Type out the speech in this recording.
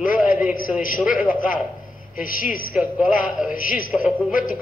Loo adeegsaday shuruucda qaar heshiiska golaha, heshiiska xukuumaddu.